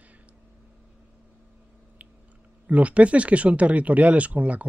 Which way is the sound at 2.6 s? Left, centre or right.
Right.